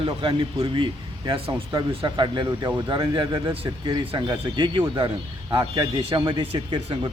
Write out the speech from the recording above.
लोकांनी पूर्वी या संस्था बिस्था काढलेल्या होत्या. उदाहरण द्यायचं तर शेतकरी संघाचं घे की उदाहरण, अख्ख्या देशामध्ये शेतकरी संघ.